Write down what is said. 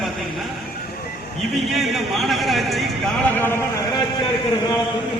பாத்தீங்கன்னா, இவங்க இந்த மாநகராட்சி காலகாலமா நகராட்சியா இருக்கிற காலத்துல.